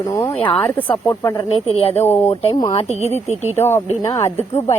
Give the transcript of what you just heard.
யாருக்கு சப்போர்ட் பண்றதுனே தெரியாது. ஒவ்வொரு டைம் மாட்டிக்கிது திட்டிட்டோம் அப்படின்னா அதுக்கு.